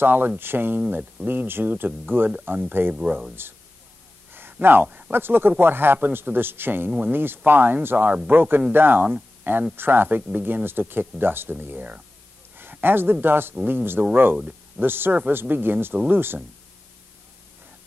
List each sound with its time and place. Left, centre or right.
0.0 s speech: right
2.9 s speech: centre
4.3 s a sound: right
5.1 s speech: right
12.5 s speech: right